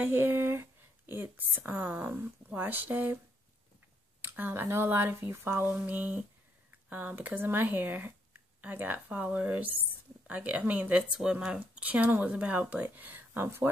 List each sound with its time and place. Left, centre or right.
0.0 s a woman's voice: right
4.2 s speech: right
5.9 s speech: centre